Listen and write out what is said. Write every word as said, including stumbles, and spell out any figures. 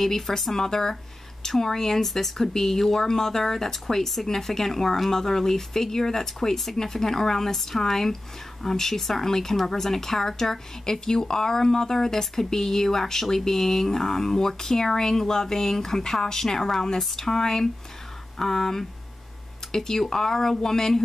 Maybe for some other Taurians, this could be your mother that's quite significant, or a motherly figure that's quite significant around this time. Um, she certainly can represent a character. If you are a mother, this could be you actually being um, more caring, loving, compassionate around this time. Um, if you are a woman